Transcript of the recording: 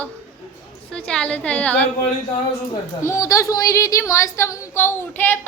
શું ચાલુ થયું હવે? પડી તારો શું કરતા? હું તો સુઈ રહી હતી મસ્ત, હું કહું ઉઠે.